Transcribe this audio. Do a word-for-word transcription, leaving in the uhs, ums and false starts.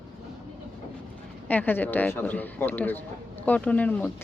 এক হাজার টাকা করে। এটা কটনের কটনের মধ্যে।